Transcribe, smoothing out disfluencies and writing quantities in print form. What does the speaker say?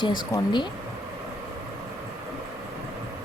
చేసుకోండి.